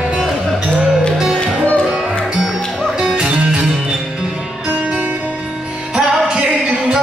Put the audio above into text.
How can you